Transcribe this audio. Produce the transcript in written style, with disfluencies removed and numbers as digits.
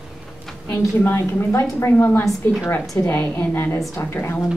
Thank you, Mike. And we'd like to bring one last speaker up today, and that is Dr. Alan